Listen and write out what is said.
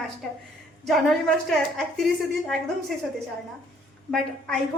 জানুয়ারি মাসটা 31শে দিন একদম শেষ হতে চায় না। But I.